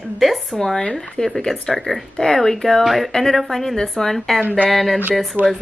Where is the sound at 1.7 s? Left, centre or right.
Centre.